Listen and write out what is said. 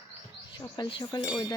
সকাল সকাল ওয়েদার।